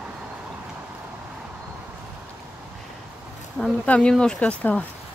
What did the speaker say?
А ну там немножко осталось.